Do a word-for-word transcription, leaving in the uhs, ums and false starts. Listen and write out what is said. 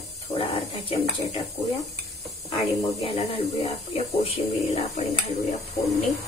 थोडा अर्धा चमचा टाकूया आणि मग याला घालूया, या कोशिंबिरीला आपण घालूया फोडणी.